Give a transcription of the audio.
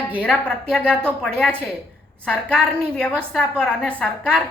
ઘેરા પ્રત્યાઘાતો પડ્યા છે સરકારની વ્યવસ્થા પર અને સરકાર.